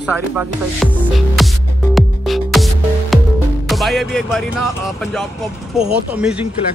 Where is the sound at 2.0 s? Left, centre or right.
Centre.